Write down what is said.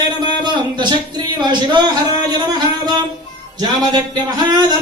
నమః. ఓం దశగ్రీవ శిరోహరాయ నమః. ఓం జామదగ్ని.